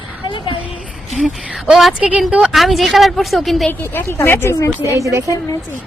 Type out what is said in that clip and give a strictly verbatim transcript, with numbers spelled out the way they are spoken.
ও আজকে কিন্তু আমি যে কালার পরছি, ও কিন্তু একই একই কালার পরছে। এই যে দেখেন।